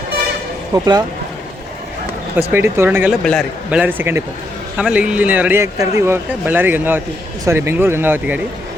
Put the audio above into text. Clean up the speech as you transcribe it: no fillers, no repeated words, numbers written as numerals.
Koppal, Hosapete, Toranagallu, Ballari, Ballari second depot. ಆಮೇಲೆ ಇಲ್ಲಿ ready ಆಗ್ತಾ ಇರೋದು ಇವಾಗ ಬಳ್ಳಾರಿ ಗಂಗಾವತಿ, ಸಾರಿ, ಬೆಂಗಳೂರು ಗಂಗಾವತಿ ಗಾಡಿ.